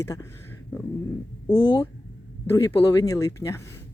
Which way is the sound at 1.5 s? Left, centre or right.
Centre.